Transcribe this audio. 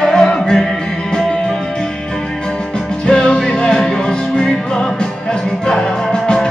Tell me that your sweet love hasn't died.